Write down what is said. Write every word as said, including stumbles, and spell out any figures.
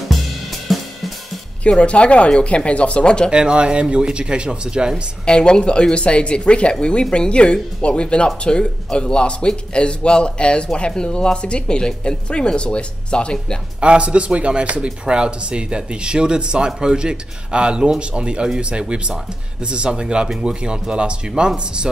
Kia ora Otago, I'm your Campaigns Officer Roger. And I am your Education Officer James. And welcome to the O U S A Exec Recap, where we bring you what we've been up to over the last week, as well as what happened in the last exec meeting in three minutes or less, starting now. Uh, so this week I'm absolutely proud to see that the Shielded Site Project uh, launched on the O U S A website. This is something that I've been working on for the last few months, so